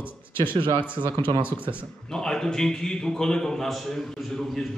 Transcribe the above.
Cieszy, że akcja zakończona sukcesem. No ale to dzięki tu kolegom naszym, którzy również